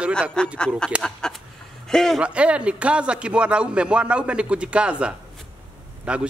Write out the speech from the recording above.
Rwenda kũnjikũrũkĩra. Ni kaza kimwanaume, mwanaume ni kujikaza.